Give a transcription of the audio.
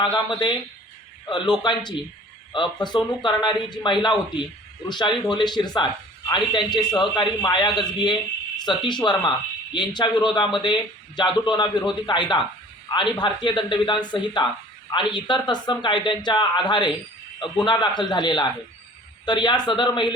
भागामध्ये लोकांची फसवणूक करणारी जी महिला होती वृषाली ढोले शिरसाट आणि त्यांचे सहकारी माया गजभिये, सतीश वर्मा यांच्या विरोधामध्ये जादूटोणा विरोधी कायदा आणि भारतीय दंडविधान संहिता आणि इतर तत्सम कायद्यांच्या आधारे गुन्हा दाखल झालेला आहे. तर या सदर महिले.